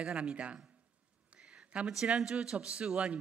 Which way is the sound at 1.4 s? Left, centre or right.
Right.